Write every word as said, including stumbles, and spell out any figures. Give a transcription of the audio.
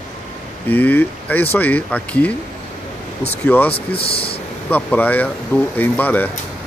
E é isso aí, aqui os quiosques da Praia do Embaré.